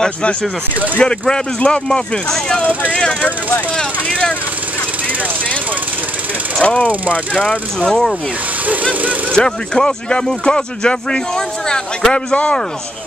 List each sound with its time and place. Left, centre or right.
0.0 s speech: left
6.6 s speech: left
7.4 s speech: centre
9.3 s speech: centre